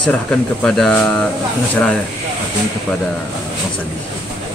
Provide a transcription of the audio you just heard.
Serahkan kepada pengacara ya, artinya kepada Bang Sandi.